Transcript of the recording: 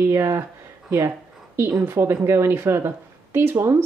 Be, yeah, eaten before they can go any further. These ones